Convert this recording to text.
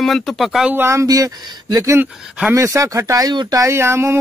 मन तो पका हुआ आम भी है, लेकिन हमेशा खटाई उटाई आमों में।